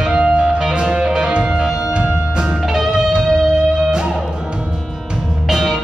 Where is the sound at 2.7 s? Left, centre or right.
Centre.